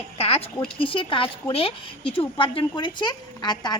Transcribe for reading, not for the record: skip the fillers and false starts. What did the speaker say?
কাজ করতেছে, কাজ করে কিছু উপার্জন করেছে আর তার।